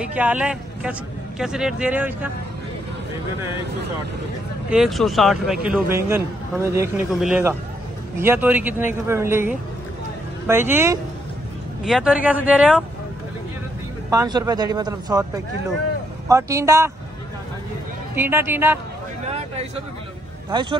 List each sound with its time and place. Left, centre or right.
0.0 s speech: centre
4.6 s speech: centre
14.1 s speech: centre
18.1 s speech: centre
19.2 s a sound: centre